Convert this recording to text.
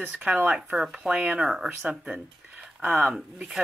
Just kind of like for a planner or something, because.